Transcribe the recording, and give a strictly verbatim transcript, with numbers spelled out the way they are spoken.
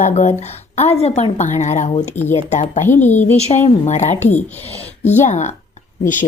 स्वागत. आज आपण पाहणार आहोत इयत्ता पहिली, विषय मराठी या विषय.